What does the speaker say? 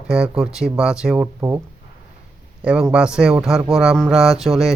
অপেক্ষা করছি বাসে উঠবো এবং বাসে ওঠার পর আমরা চলে।